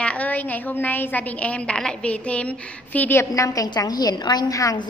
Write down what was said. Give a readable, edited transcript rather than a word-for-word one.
Nhà ơi, ngày hôm nay gia đình em đã lại về thêm phi điệp năm cánh trắng hiển oanh hàng.